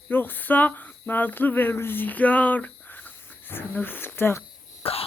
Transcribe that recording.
Yoksa Nazlı ve Rüzgar sınıfta.